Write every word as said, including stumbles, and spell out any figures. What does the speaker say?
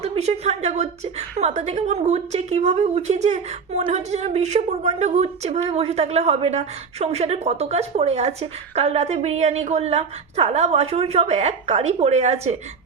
তো ভীষণ ঠান্ডা করছে, মাথাটা কেমন ঘুরছে, কীভাবে উঠেছে মনে হচ্ছে যেন বিশ্ব ব্রহ্মাণ্ড ঘুরছে। এভাবে বসে থাকলে হবে না, সংসারের কত কাজ পড়ে আছে। কাল রাতে বিরিয়ানি করলাম, থালা বাসন সব এক কারি পড়ে আছে।